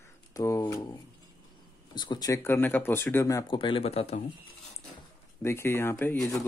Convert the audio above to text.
तो इसको चेक करने का प्रोसीजर मैं आपको पहले बताता हूँ। देखिए यहाँ पे ये जो